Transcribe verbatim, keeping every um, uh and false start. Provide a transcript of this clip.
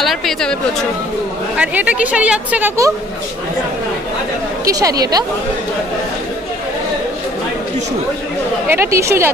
Colour পেয়ে যাবে প্রচুর। আর এটা কি শাড়ি যাচ্ছে কাকু? কি শাড়ি এটা? টিস্যু। এটা টিস্যু।